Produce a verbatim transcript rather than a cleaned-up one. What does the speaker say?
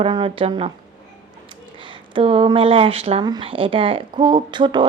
ঘোরানোর জন্য। তো মেলায় আসলাম। এটা খুব ছোট।